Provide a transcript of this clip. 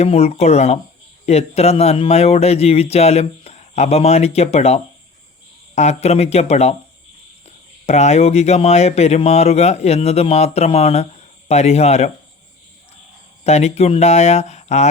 ഉൾക്കൊള്ളണം. എത്ര നന്മയോടെ ജീവിച്ചാലും അപമാനിക്കപ്പെടാം, ആക്രമിക്കപ്പെടാം. പ്രായോഗികമായി പെരുമാറുക എന്നത് മാത്രമാണ് പരിഹാരം. തനിക്കുണ്ടായ.